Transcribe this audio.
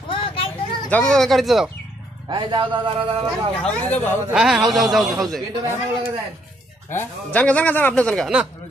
যাও যাও, গাড়িতে যাও। হ্যাঁ হ্যাঁ, হাউজে হাউজে হাউজে হাউজে। যান যান যান, আপনি যান না।